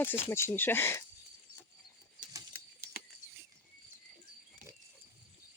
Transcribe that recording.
Це смачніше.